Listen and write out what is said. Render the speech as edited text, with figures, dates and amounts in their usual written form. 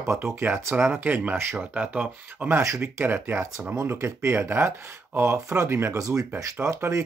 Csapatok játszanának egymással, tehát a második keret játszana. Mondok egy példát, a Fradi meg az Újpest tartalék.